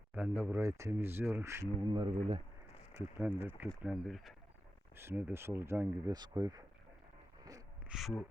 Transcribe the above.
Ben de burayı temizliyorum. Şimdi bunları böyle köklendirip köklendirip üstüne de solucan gübresi koyup şu.